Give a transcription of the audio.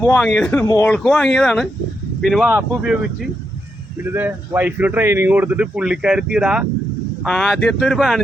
വാങ്ങിയത് മോൾക്ക് വാങ്ങിയതാണ്. പിന്നെ വാപ്പ ഉപയോഗിച്ച്, പിന്നെ വൈഫിന് ട്രെയിനിങ് കൊടുത്തിട്ട് പുള്ളിക്കാരത്തിയുടെ ആദ്യത്തെ ഒരു.